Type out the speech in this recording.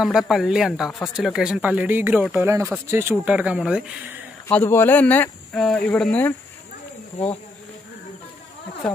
നമ്മുടെ പള്ളിയാണ് കേട്ടോ ഫസ്റ്റ് ലൊക്കേഷൻ. പള്ളിയുടെ ഈ ഗ്രോട്ടോയിലാണ് ഫസ്റ്റ് ഷൂട്ട് നടക്കാൻ പോണത്. അതുപോലെ തന്നെ ഇവിടുന്ന്.